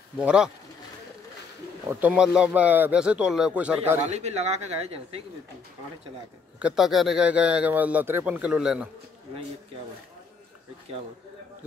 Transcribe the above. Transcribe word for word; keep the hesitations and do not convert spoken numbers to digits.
बोहरा। और तुम मतलब वैसे तोल रहे हो कोई सरकारी? वाली भी लगा के गए जैसे कि कांटे चला के। कितना कहने गए गए हैं कि मतलब तिरपन किलो लेना? नहीं, इक्यावन इक्यावन।